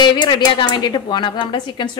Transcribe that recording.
Gravy റെഡിയാക്കാൻ വേണ്ടിയിട്ട് പോകണം. അപ്പോൾ നമ്മുടെ ചിക്കൻ